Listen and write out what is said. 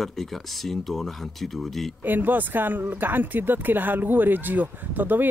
Sharciga siin doono hantidoodii. In booskan gacantii dadkii lahaa lagu wareejiyo.